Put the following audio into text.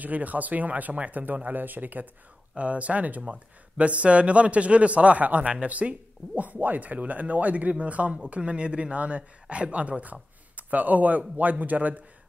تشغيلي خاص فيهم عشان ما يعتمدون على شركة CyanogenMod. بس النظام التشغيلي صراحة أنا عن نفسي وايد حلو، لأنه وايد قريب من الخام، وكل من يدري ان أنا أحب اندرويد خام، فهو وايد مجرد.